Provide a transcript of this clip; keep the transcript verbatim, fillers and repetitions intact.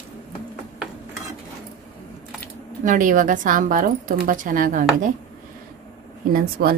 ನೋಡಿ, ಇವಾಗ ಸಾಂಬಾರು ತುಂಬ ಚೆನ್ನಾಗಾಗಿದೆ. ಇನ್ನೊಂದು ಸ್ವಲ್ಪ.